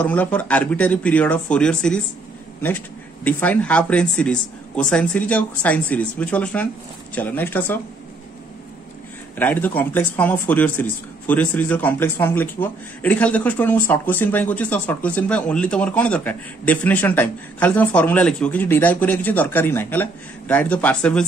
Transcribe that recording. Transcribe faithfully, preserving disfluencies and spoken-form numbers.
Formula for arbitrary period of Fourier series. Next, define half range series, cosine series ଆଉ sine series. ବୁଝିପାରିଲ student? ଚାଲ next ଆସ। Write the complex form of Fourier series. Fourier series ର complex form ଲେଖିବ। ଏଠି ଖାଲି ଦେଖ student, ମୁଁ ସର୍ଟ କ୍ୱେଶ୍ଚିନ୍ ପାଇଁ କହୁଛି, ତ ସର୍ଟ କ୍ୱେଶ୍ଚିନ୍ ପାଇଁ ଓନ୍ଲି ତମର କଣ ଦରକାର? Definition time. ଖାଲି ତମେ ଫର୍ମୁଲା ଲେଖିବ, କିଛି ଡିରାଇଭ୍ କରିବା କିଛି ଦରକାର ହିଁ ନାହିଁ, ହେଲା। Write the Parseval.